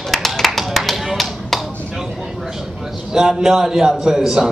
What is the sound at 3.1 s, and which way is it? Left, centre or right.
Speech, centre.